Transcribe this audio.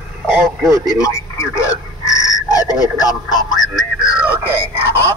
All good in my QGIS. I think it comes from my neighbor. Okay.